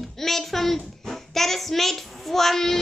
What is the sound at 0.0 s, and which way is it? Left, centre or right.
Child singing, centre.